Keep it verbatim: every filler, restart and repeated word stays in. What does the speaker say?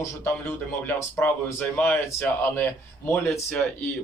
Що там люди, мовляв, справою займаються, а не моляться і.